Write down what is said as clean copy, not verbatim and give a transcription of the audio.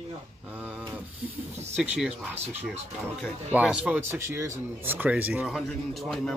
6 years. Wow, 6 years. Wow, okay. Wow. Fast forward 6 years and it's crazy. We're 120 members.